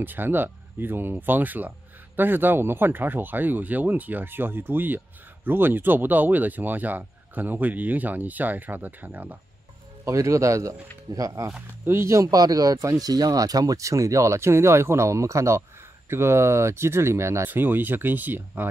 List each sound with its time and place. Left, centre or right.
0.0 s speech: right
10.0 s speech: right
11.8 s speech: right
17.5 s speech: right